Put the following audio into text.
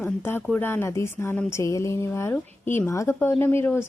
అంతా కూడా నదీ స్నానం చేయలేని వారు ఈ మాఘ పౌర్ణమి రోజు.